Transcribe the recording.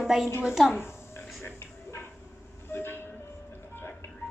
Beindultam.